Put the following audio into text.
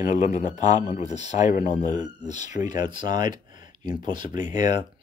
In a London apartment with a siren on the street outside, you can possibly hear.